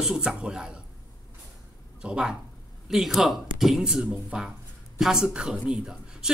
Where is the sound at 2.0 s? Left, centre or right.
Centre.